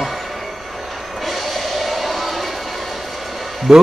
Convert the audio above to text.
Boh.